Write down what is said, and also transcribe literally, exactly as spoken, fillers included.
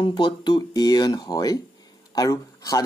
পদটো A N হয় আৰু।